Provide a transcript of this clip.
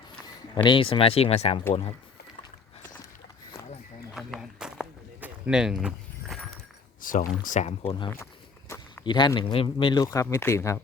วันนี้สมาชิกมาสามคนครับ หนึ่ง สอง สามคนครับ อีกท่านหนึ่งไม่ลุกครับ ไม่ตื่นครับ